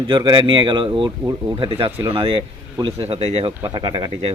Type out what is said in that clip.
জোর করে নিয়ে গেল, ও উঠাতে চাচ্ছিল না, দিয়ে পুলিশের সাথে যাই হোক কথা কাটাকাটি যাই।